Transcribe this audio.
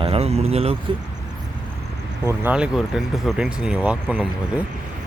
அதனால் முடிஞ்ச அளவுக்கு ஒரு நாளைக்கு ஒரு 10 to 15 நீங்கள் வாக் பண்ணும்போது.